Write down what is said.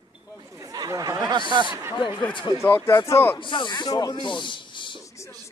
Go, go, talk. Talk that talk. Tell him, believe.